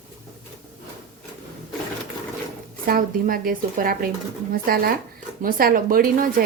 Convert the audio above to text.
સાવ ધીમા ગેસ ઉપર આપણે મસાલો બળી ન જાય.